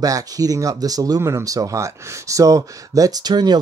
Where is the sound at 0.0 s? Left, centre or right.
Right.